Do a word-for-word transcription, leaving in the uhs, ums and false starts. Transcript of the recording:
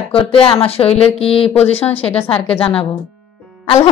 করতে আমার শরীরের কি পজিশন সেটা স্যারকে জানাবো।